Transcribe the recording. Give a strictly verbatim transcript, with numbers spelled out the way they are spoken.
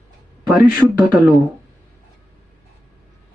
పరిశుద్ధతలో.